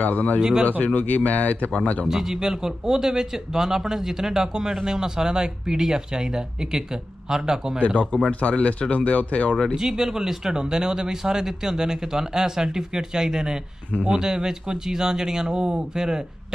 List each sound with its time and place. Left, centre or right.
0.0 s speech: left
0.4 s speech: right
0.7 s speech: left
1.7 s speech: left
2.0 s speech: centre
8.3 s speech: left
9.8 s speech: centre